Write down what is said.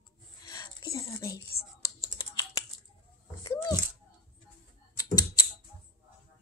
Look at those little babies. Come here.